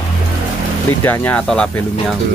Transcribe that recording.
Lidahnya atau labellumnya.